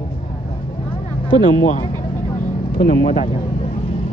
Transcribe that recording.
不能摸，不能摸大象。